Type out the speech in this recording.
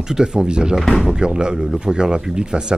Tout à fait envisageable que le procureur de la République fasse